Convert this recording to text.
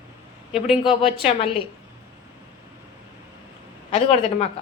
ఇప్పుడు ఇంకో బొచ్చ మళ్ళీ, అది కూడా తినమాక.